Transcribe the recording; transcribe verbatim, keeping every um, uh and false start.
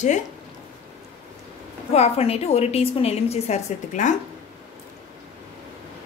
Of பண்ணிவிட்டு ஒரு teaspoon எலுமிச்சை சாறு சேர்த்துக்கலாம்.